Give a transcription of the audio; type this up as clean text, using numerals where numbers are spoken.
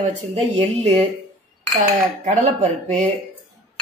வச்சுருந்த எள்ளு, கடலைப்பருப்பு.